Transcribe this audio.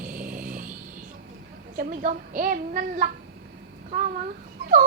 จะไม่ยอมเอ็มนั่นหลัก เข้ามา